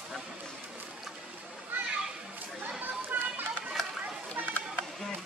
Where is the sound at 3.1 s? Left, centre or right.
Right.